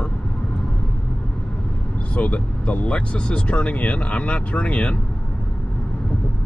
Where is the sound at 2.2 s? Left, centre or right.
Left.